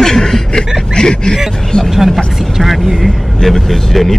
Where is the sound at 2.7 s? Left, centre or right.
Centre.